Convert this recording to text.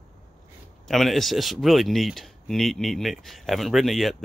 I mean, it's really neat, neat, neat, neat. I haven't ridden it yet.